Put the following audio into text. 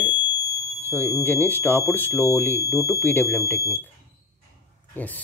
So engine is stopped slowly due to PWM technique. Yes.